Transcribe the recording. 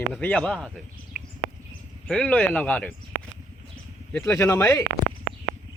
မသိရပါဆို။ ခရစ်လို့ရနောက်ကတည်း ယတလချနာမိုင်။